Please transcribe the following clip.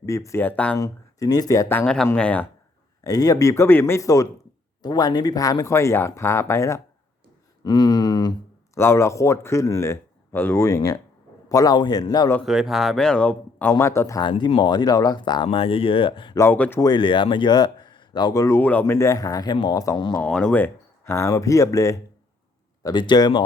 บีบเสียตังค์ทีนี้เสียตังค์ก็ทำไงอ่ะ ไอ้เหี้ยบีบก็บีบไม่สุด ทุกวันนี้พี่พาไม่ค่อยอยากพาไปแล้ว เราโคตรขึ้นเลยพอรู้อย่างเงี้ยเพราะเราเห็นแล้วเราเคยพาไปแล้วเราเอามาตรฐานที่หมอที่เรารักษามาเยอะๆเราก็ช่วยเหลือมาเยอะ เราก็รู้เราไม่ได้หาแค่หมอสองหมอนะเว้ยหามาเพียบเลย แต่ไปเจอหมอ